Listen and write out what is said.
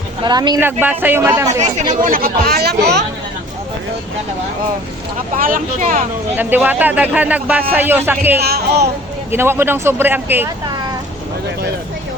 Maraming nagbasa yung Madam Diwata. Guys, mo, nakapaalang oh. Oh, nakapaalang siya. Madam Diwata, daghan nagbasa yo sa cake. Oh. Ginawa mo ng sobre ang cake.